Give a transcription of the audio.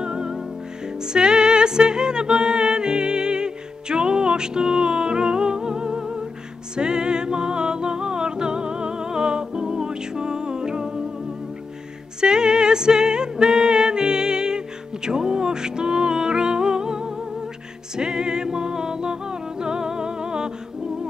Sesin beni coşturur, semalarda uçurur. Sesin beni coşturur, semalarda.